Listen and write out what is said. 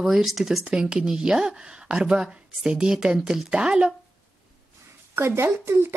Irstytis tvenkinyje arba sėdėti ant tiltelio. Kodėl tiltelis?